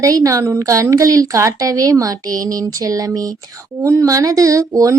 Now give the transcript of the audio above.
நான் உன் கண்களில் காட்டவே மாட்டேன் என் செல்லமே. உன் மனது.